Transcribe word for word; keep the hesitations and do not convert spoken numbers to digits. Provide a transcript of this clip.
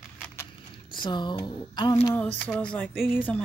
So I don't know, as far as like these, I'm